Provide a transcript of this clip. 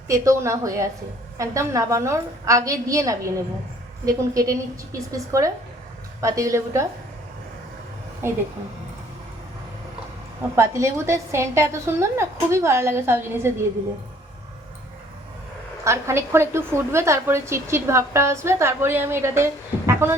তেতোও না হয়ে আসে। একদম নাবানোর আগে দিয়ে নামিয়ে নেব। দেখুন কেটে নিচ্ছি পিস পিস করে পাতিলেবুটা। এই দেখুন, পাতিলেবুতে সেন্টটা এত সুন্দর না, খুবই ভালো লাগে সব জিনিসে দিয়ে দিলে। আর খানিকক্ষণ একটু ফুটবে, তারপরে চিটচিট ভাবটা আসবে, তারপরে আমি এটাতে এখনও।